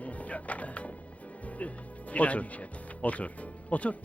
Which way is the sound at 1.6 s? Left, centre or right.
Left.